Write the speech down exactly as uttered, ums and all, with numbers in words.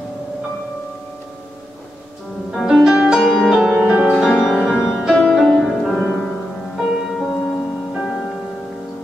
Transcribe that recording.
(no speech)